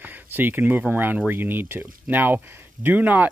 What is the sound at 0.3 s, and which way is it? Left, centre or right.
Speech, right.